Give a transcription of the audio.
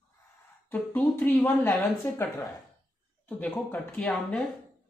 तो 2 3 1 11 से कट रहा है, तो देखो कट किया हमने।